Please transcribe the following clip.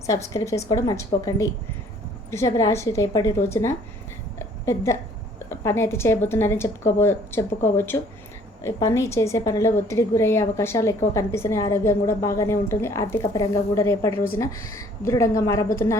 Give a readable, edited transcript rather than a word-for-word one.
Subscribe చేసుకోవడం మర్చిపోకండి. వృషభ రాశి రేపటి రోజున పెద్ద పని అయితే చేయబోతున్నారని చెప్పుకోవచ్చు. పని చేసే పనిలో ఒత్తిడికి గురయ్యే అవకాశాలు ఎక్కువ కనిపిస్తున్నాయి. ఆరోగ్యం కూడా బాగానే ఉంటుంది. ఆర్థిక పరంగా కూడా రేపటి రోజున దృఢంగా మారబోతున్నారు.